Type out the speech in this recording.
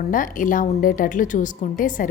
ఇలా ఉండేటట్లు చూసుకుంటే.